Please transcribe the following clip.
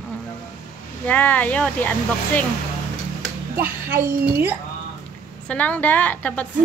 Ya, ayo di unboxing. Ya, hayu. Senang ndak dapat?